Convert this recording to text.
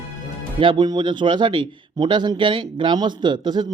या भूमिपूजन सोहळ्यासाठी मोठ्या संख्येने ग्रामस्थ तसेच.